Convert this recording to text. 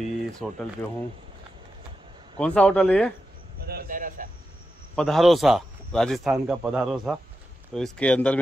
इस होटल पे हूँ। कौन सा होटल है ये? पधारोसा, राजस्थान का पधारोसा। तो इसके अंदर।